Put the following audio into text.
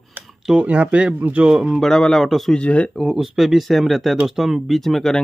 तो यहाँ पे जो बड़ा वाला ऑटो स्विच है उस पर भी सेम रहता है दोस्तों, बीच में करेंगे।